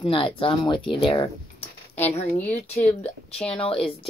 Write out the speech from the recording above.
Nuts. I'm with you there. And her YouTube channel is